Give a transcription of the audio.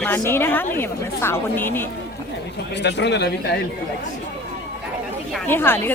มาณนี้นะคะนี่เหมือนสาวคนนี้นี่ D'altronde la vita è il flex. นี่ค่ะนี่.